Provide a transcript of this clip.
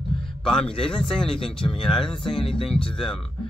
by me. They didn't say anything to me, and I didn't say anything to them.